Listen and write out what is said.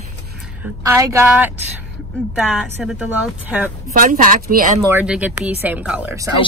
I got that, so with the little tip. Fun fact, me and Laura did get the same color, so.